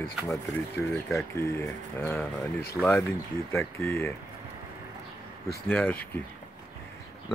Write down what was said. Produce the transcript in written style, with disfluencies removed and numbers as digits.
Смотрите уже какие. Они сладенькие такие. Вкусняшки.